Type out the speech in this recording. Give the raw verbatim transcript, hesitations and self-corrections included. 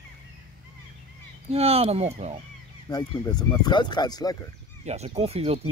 Ja, dat mocht wel. Ja, iets meer bitter. Maar fruitigheid is lekker. Ja, zijn koffie wil.